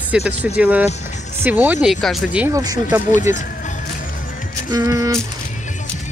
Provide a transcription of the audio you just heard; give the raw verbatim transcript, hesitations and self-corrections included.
Это все дело сегодня и каждый день, в общем-то, будет.